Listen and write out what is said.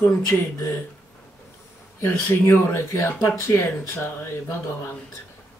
Concede il Signore che ha pazienza e vado avanti.